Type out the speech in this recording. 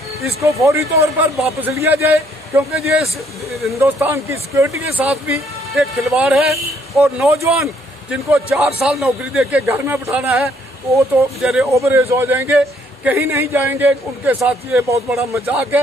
इसको फौरी तौर पर वापस लिया जाए, क्योंकि ये हिंदुस्तान की सिक्योरिटी के साथ भी एक खिलवाड़ है। और नौजवान जिनको 4 साल नौकरी दे के घर में बिठाना है, वो तो बेचारे ओवरेज हो जाएंगे, कहीं नहीं जाएंगे। उनके साथ ये बहुत बड़ा मजाक है।